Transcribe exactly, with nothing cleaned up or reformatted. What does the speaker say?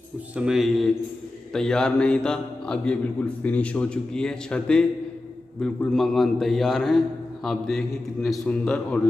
उस समय ये तैयार नहीं था, अब ये बिल्कुल फिनिश हो चुकी है। छतें बिल्कुल मकान तैयार हैं। आप देखिए कितने सुंदर और।